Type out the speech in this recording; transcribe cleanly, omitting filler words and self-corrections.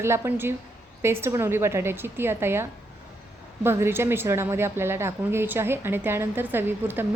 आपण जी पेस्ट बनवली बटाट्याची ती आता या भगरीच्या मिश्रणामध्ये आपल्याला टाकून घ्यायची आहे आणि त्यानंतर चवीपुरतं.